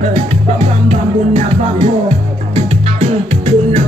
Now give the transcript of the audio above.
Bagamba mbu navako.